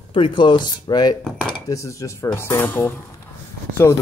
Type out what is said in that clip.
Pretty close, right? This is just for a sample. So the